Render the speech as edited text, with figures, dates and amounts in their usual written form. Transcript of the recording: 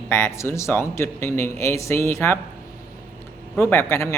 802.11 AC ครับ รูปแบบการทำงาน